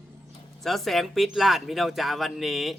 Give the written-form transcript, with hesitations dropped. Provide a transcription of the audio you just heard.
สาวแสงปิดร้านพี่น้องจ๋าวันนี้